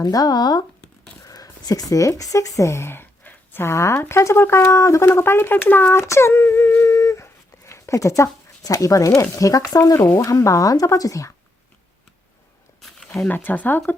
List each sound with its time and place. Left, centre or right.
0.0 s speech: left
9.9 s speech: left
12.8 s a sound: centre
13.2 s speech: left